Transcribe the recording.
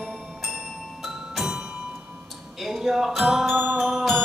In your arms.